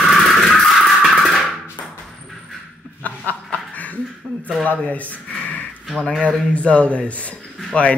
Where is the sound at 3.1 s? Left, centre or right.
Left.